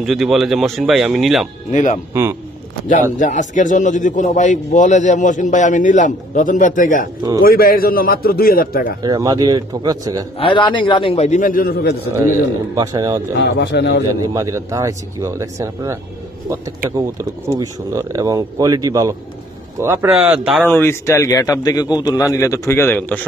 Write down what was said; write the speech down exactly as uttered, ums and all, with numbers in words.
যদি বলে যে মহসিন ভাই আমি নিলাম, নিলাম, হুম, আজকের জন্য যদি কোনো ভাই বলে যে মহসিন ভাই আমি নিলাম রতন ভাই থেকে, ওই ভাইয়ের জন্য মাত্র দুই হাজার টাকা। মাদির ঠোকরাচ্ছে? রানিং রানিং ভাই, ডিমের জন্য ঠোকরাচ্ছে, ডিমের জন্য, বাসায় নেওয়ার জন্য। হ্যাঁ, বাসায় নেওয়ার জন্য। মাদিরা দাঁড়াইছে কিভাবে দেখছেন আপনারা? প্রত্যেকটা কবুতর খুবই সুন্দর এবং কোয়ালিটি ভালো। আপনারা দাঁড়ানোর style get up দেখে কবুতর না নিলে তো ঠকে যাবেন। দর্শক।